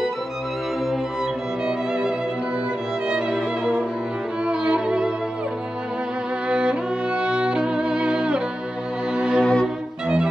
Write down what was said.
(no speech)